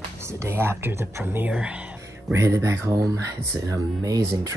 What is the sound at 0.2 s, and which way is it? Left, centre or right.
Speech, centre.